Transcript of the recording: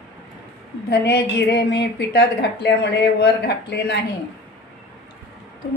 धने जिरे मी पिठात घातल्यामुळे वर घातले नाही.